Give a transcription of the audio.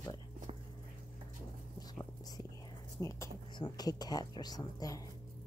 But just want to see. Get some Kit Kats or something.